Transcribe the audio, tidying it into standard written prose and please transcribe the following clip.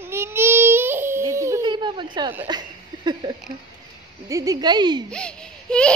दीदी। दीदी भी गई पापा के साथ। दीदी गई।